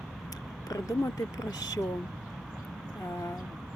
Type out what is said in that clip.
Придумати про що.